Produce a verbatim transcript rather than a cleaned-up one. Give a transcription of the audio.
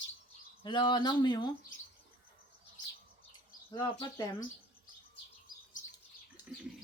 รอน้องหมิว รอป้าแตม